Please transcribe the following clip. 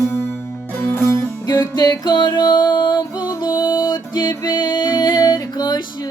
Gökte kara bulut gibi her kaşı.